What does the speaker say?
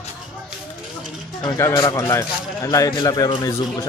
Ang camera ko, ang layo. Ang layo nila pero na-zoom ko siya.